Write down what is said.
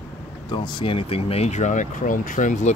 Don't see anything major on it. Chrome trims look